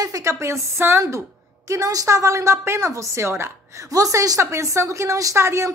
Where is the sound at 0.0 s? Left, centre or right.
Right.